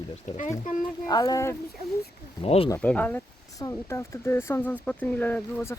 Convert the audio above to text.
Widać teraz, nie? Tam można zrobić ognisko. Można, pewnie. Ale tam wtedy, sądząc po tym, ile było.